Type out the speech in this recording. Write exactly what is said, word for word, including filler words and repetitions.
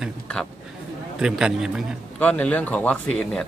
ครับ เตรียมการยังไงบ้างฮะ ก็ในเรื่องของวัคซีนเนี่ย